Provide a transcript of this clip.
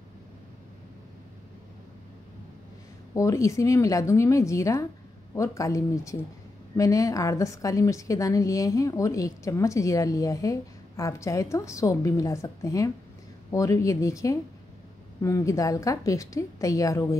और इसी में मिला दूँगी मैं जीरा और काली मिर्च। मैंने 8-10 काली मिर्च के दाने लिए हैं और 1 चम्मच जीरा लिया है। आप चाहे तो सौंफ भी मिला सकते हैं। और ये देखिए मूंग की दाल का पेस्ट तैयार हो गया।